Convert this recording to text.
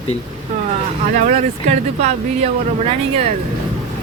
அது அவ்வளோ ரிஸ்க் எடுத்து வீடியோ போடுறோம்னா நீங்கள்.